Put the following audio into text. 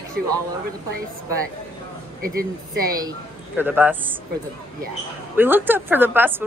To all over the place, but it didn't say for the bus. For the, yeah. We looked up for the bus.